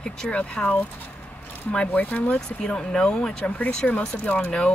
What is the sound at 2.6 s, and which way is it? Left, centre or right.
Speech, centre.